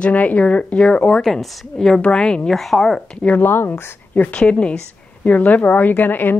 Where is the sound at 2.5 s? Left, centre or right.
Centre.